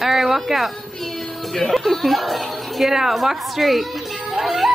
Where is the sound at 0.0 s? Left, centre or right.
Centre.